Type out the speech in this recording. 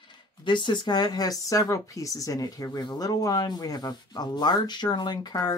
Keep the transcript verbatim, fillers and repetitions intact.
This has got, has several pieces in it here. We have a little one, we have a, a large journaling card.